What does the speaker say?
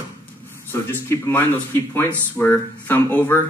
So just keep in mind those key points where thumb over.